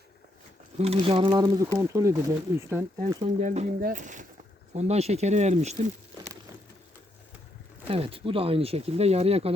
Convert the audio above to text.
Hızlıca arılarımızı kontrol edeceğiz üstten. En son geldiğimde fondan şekeri vermiştim. Evet, bu da aynı şekilde yarıya kadar.